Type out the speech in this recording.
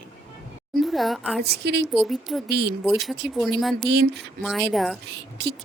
বন্ধুরা, আজকের এই পবিত্র দিন, বৈশাখী পূর্ণিমার দিন, মায়েরা ঠিক।